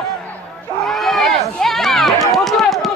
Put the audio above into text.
Yeah!